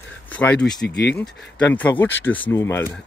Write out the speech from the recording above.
Frei durch die Gegend, dann verrutscht es nun mal.